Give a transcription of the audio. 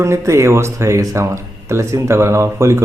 তো এই অবস্থা হয়ে গেছে আমার। তাহলে চিন্তা করেন আমার ফলিকল।